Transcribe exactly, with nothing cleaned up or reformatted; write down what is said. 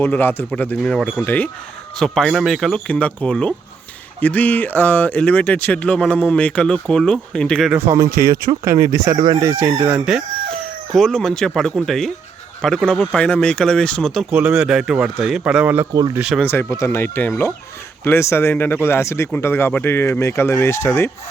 కోళ్ళు రాత్రిపూట దీని మీద పడుకుంటాయి. సో పైన మేకలు, కింద కోళ్ళు. ఇది ఎలివేటెడ్ షెడ్లో మనము మేకలు, కోళ్ళు ఇంటిగ్రేటెడ్ ఫార్మింగ్ చేయొచ్చు. కానీ డిసడ్వాంటేజ్ ఏంటిదంటే కోళ్ళు మంచిగా పడుకుంటాయి. పడుకున్నప్పుడు పైన మేకల వేస్ట్ మొత్తం కోళ్ళ మీద డైరెక్ట్ పడతాయి. పడడం వల్ల కోళ్ళు డిస్టర్బెన్స్ అయిపోతాయి నైట్ టైంలో. ప్లస్ అదేంటంటే కొద్దిగా యాసిడిక్ ఉంటుంది కాబట్టి మేకల వేస్ట్ అది.